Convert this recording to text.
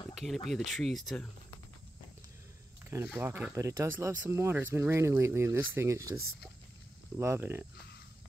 The canopy of the trees to kind of block it. But it does love some water. It's been raining lately, and this thing is just loving it.